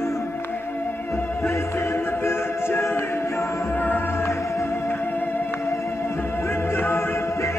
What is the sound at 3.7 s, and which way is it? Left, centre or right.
Music, left.